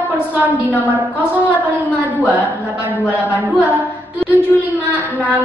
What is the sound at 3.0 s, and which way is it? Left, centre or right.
A woman's voice, centre.